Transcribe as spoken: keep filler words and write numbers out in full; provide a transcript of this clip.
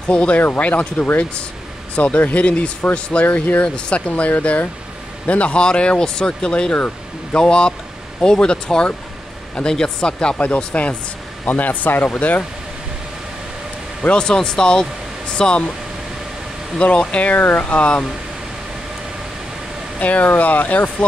Cold air right onto the rigs. So they're hitting these first layer here, the second layer there. Then the hot air will circulate or go up over the tarp and then get sucked out by those fans on that side over there. We also installed some little air, um, air, uh, airflow.